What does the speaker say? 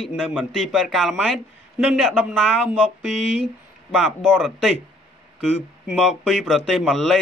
នៅមន្ទីរពេទ្យកាល់ម៉ែត និងអ្នកដំណើរមកពីបាទបរទេស គឺមកពីប្រទេសម៉ាឡេ។